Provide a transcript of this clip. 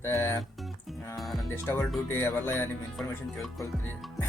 ಮತ್ತು ನಂದು ಎಷ್ಟು ಅವರ್ ಡ್ಯೂಟಿ ಅವೆಲ್ಲ ನಿಮ್ಮ ಇನ್ಫಾರ್ಮೇಷನ್ ತಿಳ್ಕೊಳ್ತೀನಿ.